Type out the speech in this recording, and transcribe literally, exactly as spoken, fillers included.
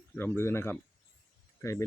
ร่มรื่นนะครับ ใครไป